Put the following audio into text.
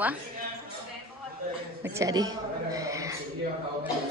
बेचारी।